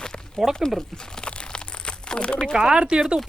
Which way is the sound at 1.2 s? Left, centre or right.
Centre.